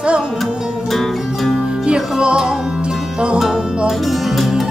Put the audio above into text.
E contigo também.